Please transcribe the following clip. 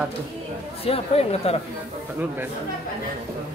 Siapa yang ngetarak? Pak Nurben.